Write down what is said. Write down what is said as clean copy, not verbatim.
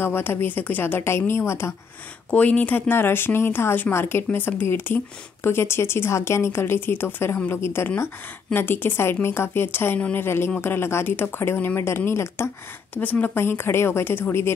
हुआ था, अभी ऐसे कोई ज़्यादा टाइम नहीं हुआ था, कोई नहीं था, इतना रश नहीं था आज मार्केट में, सब भीड़ थी क्योंकि अच्छी अच्छी झांकियाँ निकल रही थी। तो फिर हम लोग इधर ना नदी के साइड में काफ़ी अच्छा इन्होंने रेलिंग वगैरह लगा दी, तो अब खड़े होने में डर नहीं लगता। तो बस हम लोग वहीं खड़े हो गए थे थोड़ी देर।